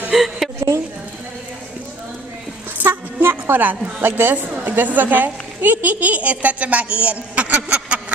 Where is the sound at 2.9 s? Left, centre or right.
Right.